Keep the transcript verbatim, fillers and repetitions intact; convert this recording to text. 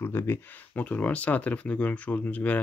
Burada bir motor var. Sağ tarafında görmüş olduğunuz gibi.